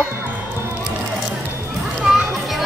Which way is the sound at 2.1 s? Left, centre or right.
Centre.